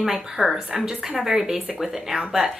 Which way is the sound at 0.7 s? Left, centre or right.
Centre.